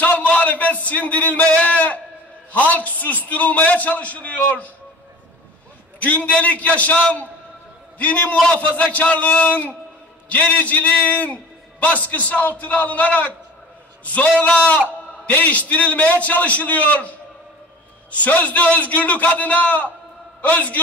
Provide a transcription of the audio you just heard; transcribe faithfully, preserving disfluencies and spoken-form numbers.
Muhalefet sindirilmeye, halk susturulmaya çalışılıyor. Gündelik yaşam, dini muhafazakarlığın, gericiliğin baskısı altına alınarak zorla değiştirilmeye çalışılıyor. Sözde özgürlük adına özgür